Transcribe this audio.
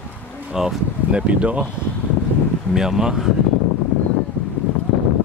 of Naypyidaw, Myanmar.